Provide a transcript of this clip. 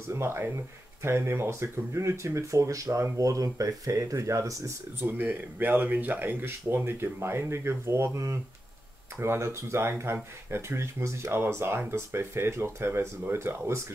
Immer ein Teilnehmer aus der Community mit vorgeschlagen wurde und bei Fatal, ja, das ist so eine mehr oder weniger eingeschworene Gemeinde geworden, wenn man dazu sagen kann. Natürlich muss ich aber sagen, dass bei Fatal auch teilweise Leute ausgeschlossen